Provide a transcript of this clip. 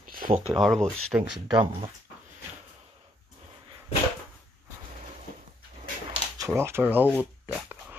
Fucking horrible, it stinks of damp. Proper old deck.